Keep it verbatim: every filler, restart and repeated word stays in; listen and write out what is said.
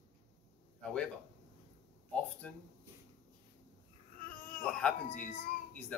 However, often what happens is, is that